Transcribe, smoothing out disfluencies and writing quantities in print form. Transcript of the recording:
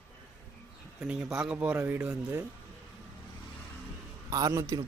இப்போ நீங்கள் பார்க்க போகிற வீடு வந்து 630.